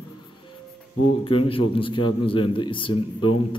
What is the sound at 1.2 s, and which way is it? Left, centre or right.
A man's voice, left.